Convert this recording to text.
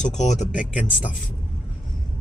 So-called the back-end stuff.